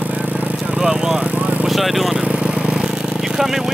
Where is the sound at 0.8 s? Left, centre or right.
Right.